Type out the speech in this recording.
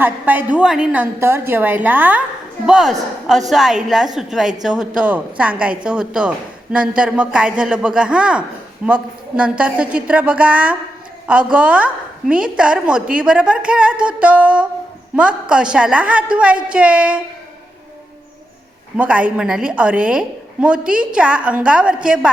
हातपाय धु आणि नंतर जेवायला बस, असं आईला सुचवायचं होतं, सांगायचं होतं. नंतर मग काय झालं बघा. हां, मग नंतरचं चित्र बघा. अगं, मी तर मोतीबरोबर खेळत होतो, मग कशाला हात धुवायचे? मग आई म्हणाली, अरे, मोतीच्या अंगावरचे.